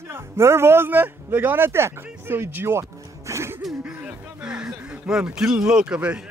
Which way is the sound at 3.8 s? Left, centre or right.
Centre.